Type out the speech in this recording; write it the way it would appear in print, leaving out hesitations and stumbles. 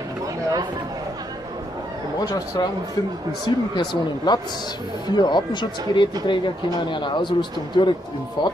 Im Mannschaftsraum finden 7 Personen Platz, 4 Atemschutzgeräteträger können in einer Ausrüstung direkt im